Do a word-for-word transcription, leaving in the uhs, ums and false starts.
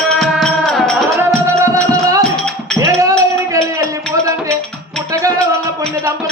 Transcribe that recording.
మేఘాల వెనుకెళ్ళి వెళ్ళిపోతంటే పుట్టగాడ వల్ల పుణ్య దంపతులు.